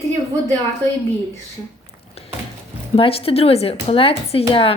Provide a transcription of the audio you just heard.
Води, а то й більше. Бачите, друзі, колекція.